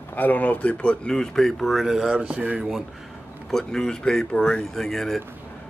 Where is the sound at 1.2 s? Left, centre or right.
Centre.